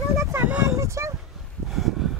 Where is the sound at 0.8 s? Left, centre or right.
Right.